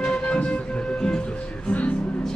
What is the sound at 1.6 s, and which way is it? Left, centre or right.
Music, left.